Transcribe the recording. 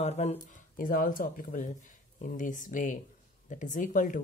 R1 is also applicable in this way. That is equal to.